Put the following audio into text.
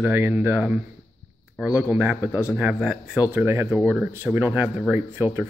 Today, and our local NAPA doesn't have that filter. They had to order it, so we don't have the right filter.